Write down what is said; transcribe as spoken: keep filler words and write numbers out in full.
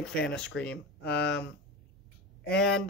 Fan of Scream. Um, and